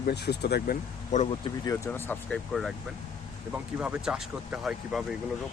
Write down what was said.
সুস্থ থাকবেন। পরবর্তী ভিডিওর জন্য সাবস্ক্রাইব করে রাখবেন এবং কিভাবে চাষ করতে হয়, কিভাবে এগুলো।